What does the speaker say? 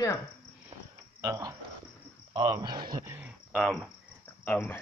Down.